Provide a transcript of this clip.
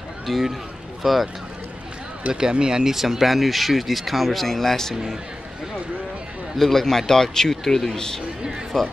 Dude, fuck. Look at me, I need some brand new shoes. These Converse ain't lasting me. Look like my dog chewed through these. Fuck.